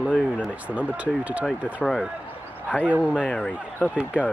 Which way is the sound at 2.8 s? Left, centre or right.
Centre.